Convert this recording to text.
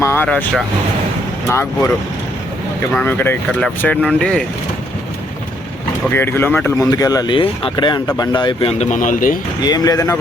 మహారాష్ట్ర నాగ్పూర్. ఇప్పుడు మనం ఇక్కడ లెఫ్ట్ సైడ్ నుండి ఒక 7 కిలోమీటర్లు ముందుకెళ్ళాలి. అక్కడే అంట బండి అయిపోయింది మన వాళ్ళది. ఏం లేదన్నా ఒక